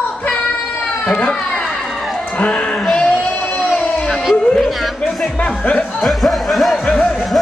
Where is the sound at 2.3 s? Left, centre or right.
Left.